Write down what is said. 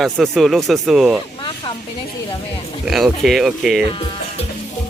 สู้ๆลูกสู้ มาคำเป็นยังสี่แล้วแม่ ๆโอเค โอเค